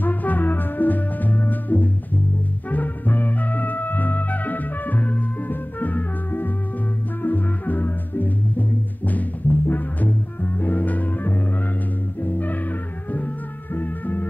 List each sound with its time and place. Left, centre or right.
0.0 s music: left
13.7 s music: left